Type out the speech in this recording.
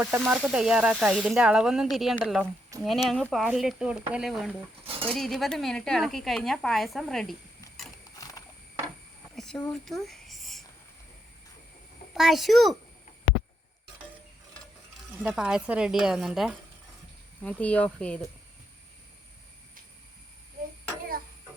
പൊട്ടന്മാർക്ക് തയ്യാറാക്കാം. ഇതിന്റെ അളവൊന്നും തിരിയണ്ടല്ലോ. ഇങ്ങനെ അങ്ങ് പാലിലിട്ട് കൊടുക്കുകയല്ലേ വേണ്ടൂ. ഒരു 20 മിനിറ്റ് ഇളക്കി കഴിഞ്ഞാൽ പായസം റെഡി. പശു പശു. എന്റെ പായസം റെഡിയാകുന്നുണ്ടേ. ഞാൻ തീ ഓഫ് ചെയ്തു.